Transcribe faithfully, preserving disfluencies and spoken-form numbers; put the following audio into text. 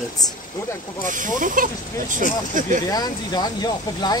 Wird ein Kooperationsgespräch gemacht und wir werden Sie dann hier auch begleiten.